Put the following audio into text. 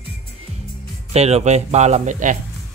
TRV 35SE.